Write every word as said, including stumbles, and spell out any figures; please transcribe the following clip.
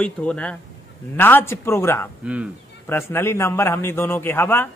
हो ना नाच programme. हम्म। Personally number हमनी दोनों के हवा।